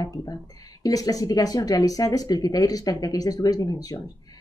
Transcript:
I les classificacions realitzades pel criteri respecte a aquestes dues dimensions.